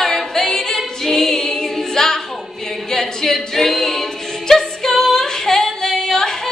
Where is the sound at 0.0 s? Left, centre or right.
Centre.